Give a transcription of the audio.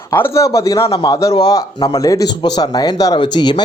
அடுத்ததாக பார்த்தீங்கன்னா நம்ம அதர்வா நம்ம lady super star Nayanthara வச்சு.